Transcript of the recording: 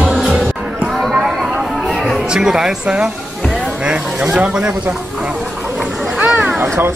친구 다 했어요? 네, 영주 한번 해보자. 아,